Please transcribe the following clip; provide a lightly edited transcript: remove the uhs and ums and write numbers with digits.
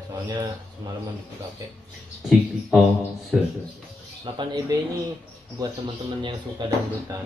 Soalnya semalam habis dipakai. 8EB ini buat teman-teman yang suka dangdutan.